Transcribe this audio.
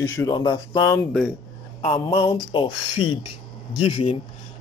You should understand the amount of feed given.